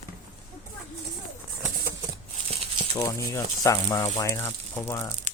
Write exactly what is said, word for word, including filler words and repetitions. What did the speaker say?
ก็นี่ก็สั่งมาไว้นะครับ เพราะว่า